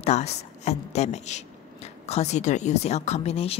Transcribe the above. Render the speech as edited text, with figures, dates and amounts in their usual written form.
Dust, and damage. Consider using a combination.